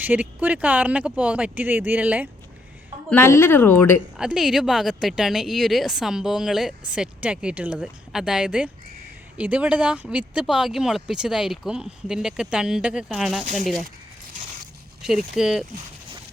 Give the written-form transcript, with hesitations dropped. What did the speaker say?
ശരിക്കും ഒരു കാറിനൊക്കെ പോകാൻ പറ്റിയ രീതിയിലുള്ള നല്ലൊരു റോഡ്. അതിന്റെ ഇരുഭാഗത്തായിട്ടാണ് ഈ ഒരു സംഭവങ്ങൾ സെറ്റാക്കിയിട്ടുള്ളത്. അതായത് ഇതിവിടെ ദാ വിത്ത് പാകി മുളപ്പിച്ചതായിരിക്കും. ഇതിന്റെയൊക്കെ തണ്ടൊക്കെ കാണാൻ കണ്ടില്ലേ, ശരിക്ക്.